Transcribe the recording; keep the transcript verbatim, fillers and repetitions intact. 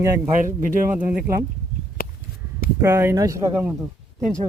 এক ভাইয়ের ভিডিওর মাধ্যমে দেখলাম প্রায় নয়শো টাকার মতো, তিনশো।